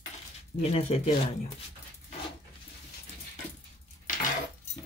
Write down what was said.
Viene a hacerte daño.